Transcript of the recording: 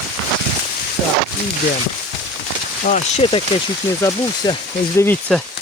Так, йдемо. А ще таке чуть не забувся. Ось дивіться.